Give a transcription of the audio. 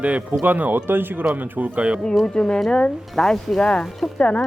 보관은 어떤 식으로 하면 좋을까요? 요즘에는 날씨가 춥잖아.